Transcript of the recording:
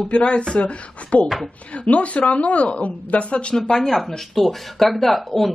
Упирается в полку. Но все равно достаточно понятно, что когда он